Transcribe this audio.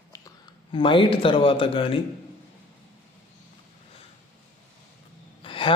Might తర్వాత కానీ.